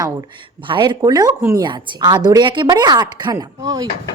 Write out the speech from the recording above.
ওর ভাইয়ের কোলেও ঘুমিয়ে আছে, আদরে একেবারে আটখানা। ওই।